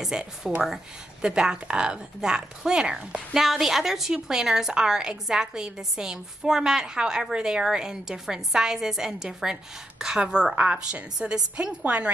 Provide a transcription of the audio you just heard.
It for the back of that planner. Now the other two planners are exactly the same format, however they are in different sizes and different cover options. So this pink one